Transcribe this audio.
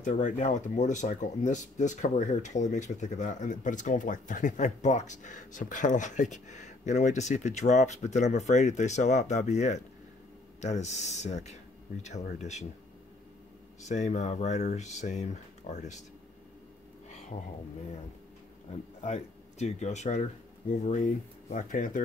There right now with the motorcycle, and this cover right here totally makes me think of that, but it's going for like 39 bucks. So I'm kind of like, I'm gonna wait to see if it drops, but then I'm afraid if they sell out, that'll be it. That is sick. Retailer edition. Same writer, same artist. Oh man, dude, Ghost Rider, Wolverine, Black Panther.